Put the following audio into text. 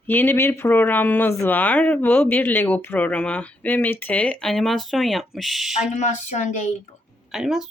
Yeni bir programımız var. Bu bir Lego programı ve Mete animasyon yapmış. Animasyon değil bu. Animasyon.